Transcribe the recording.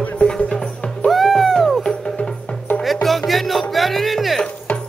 Woo! It don't get no better than this.